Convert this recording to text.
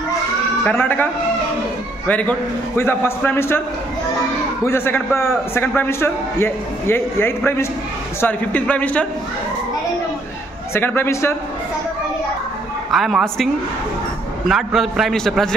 Karnataka? Very good. Who is the first Prime Minister? Who is the second Prime Minister? Eighth Prime Minister? Sorry, 15th Prime Minister? Second Prime Minister? I am asking not Prime Minister, President.